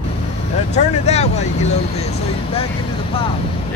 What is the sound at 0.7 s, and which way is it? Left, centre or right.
Speech, left.